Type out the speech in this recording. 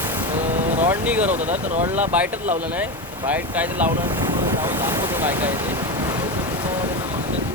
Rodney करत होता, तर रॉडला बाईटच लावलं नाही. बाईट काय ते लावलं नाही, तर तुम्हाला जाऊन दाखवतो काय काय ते. त्यांना.